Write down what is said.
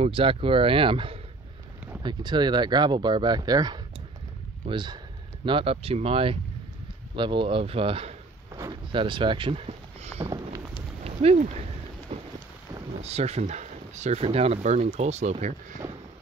Exactly where I am. I can tell you that gravel bar back there was not up to my level of satisfaction. Woo! Surfing down a burning coal slope here.